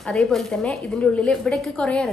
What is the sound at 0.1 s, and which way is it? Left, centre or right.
A woman's voice, centre.